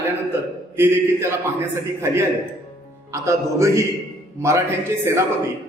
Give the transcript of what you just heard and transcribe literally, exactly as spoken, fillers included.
आल्यानंतर ते देखील त्याला पाहण्यासाठी खाली आले. आता दोघंही मराठ्यांचे सेनापती.